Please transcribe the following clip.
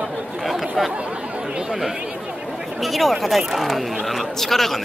硬い。動かない。右の方が硬いですか？うん、力がね。